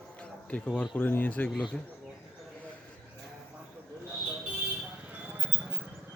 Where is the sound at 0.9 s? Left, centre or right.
Left.